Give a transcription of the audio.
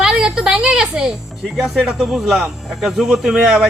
বাড়ি ঘর তো ভেঙে গেছে। ঠিক আছে, এটা তো বুঝলাম। একটা যুবতী মেয়ে।